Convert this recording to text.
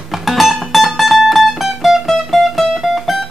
(no speech)